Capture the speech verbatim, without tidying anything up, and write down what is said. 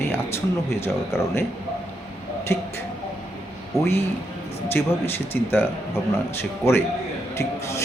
আচ্ছন্ন হয়ে যাওয়ার কারণে ঠিক ওই যেভাবে সে চিন্তা ভাবনা সে করে ঠিক।